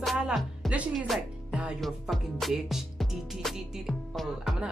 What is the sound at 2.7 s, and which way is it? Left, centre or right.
Speech, centre.